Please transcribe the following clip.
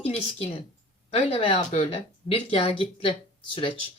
İlişkinin öyle veya böyle bir gelgitli süreç.